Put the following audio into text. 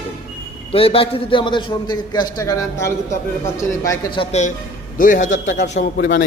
তো এই বাইকটি যদি আমাদের শোরুম থেকে ক্যাশ টাকা নেন, তাহলে কিন্তু আপনারা পাচ্ছেন এই বাইকের সাথে 2000 টাকার সমপরিমাণে।